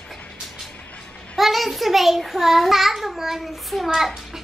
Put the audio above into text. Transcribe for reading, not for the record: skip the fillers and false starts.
But it's a baby clothes. I have the one and see what.